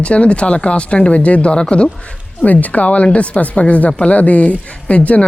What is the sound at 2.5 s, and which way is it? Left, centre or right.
Speech, left.